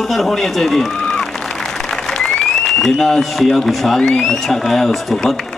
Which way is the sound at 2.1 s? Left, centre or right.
Centre.